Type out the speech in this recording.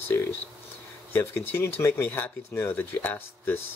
Series. You have continued to make me happy to know that you asked this.